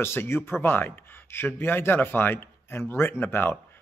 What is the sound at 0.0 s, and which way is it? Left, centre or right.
Speech, left.